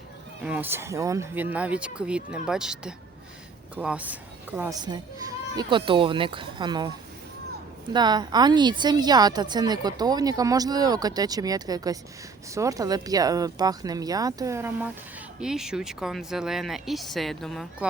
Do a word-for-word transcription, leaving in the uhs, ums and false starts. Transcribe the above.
Ось, і он він навіть квітне, бачите? Клас, класний. І котовник, ано. Да. А ні, це м'ята, це не котовник, а можливо, котяча м'ятка якась сорт, але п'я- пахне м'ятою аромат. І щучка он зелена, і седуми. Клас.